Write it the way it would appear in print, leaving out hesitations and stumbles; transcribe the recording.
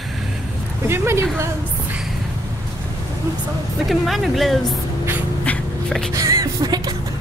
Look at my new gloves. Look at my new gloves. Frick. Frick.